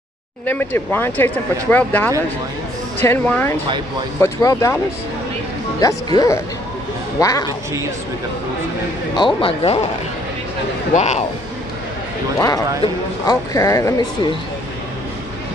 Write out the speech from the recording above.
Limited wine tasting for $12? 10 wines for $12? That's good. Wow. The cheese with the fruits and everything. Oh my God. Wow. Wow. Okay, let me see.